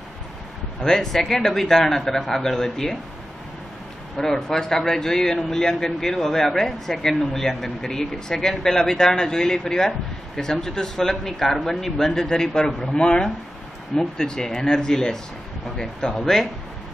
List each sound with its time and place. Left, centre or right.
0.7 s a man's voice: centre
4.2 s a man's voice: centre
16.2 s speech: centre